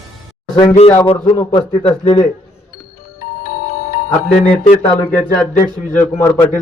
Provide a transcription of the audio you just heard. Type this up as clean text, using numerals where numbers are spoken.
प्रसंगी आवर्जून उपस्थित असलेले आपले नेते, तालुक्याचे अध्यक्ष विजयकुमार पाटील.